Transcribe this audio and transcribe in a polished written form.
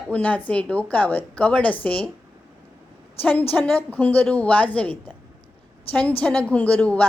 उन्हाचे डोकावडसे, छनछन घुंगरू वाजवीत, छनछन घुंगरू.